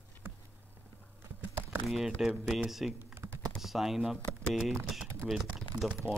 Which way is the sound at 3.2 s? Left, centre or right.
Right.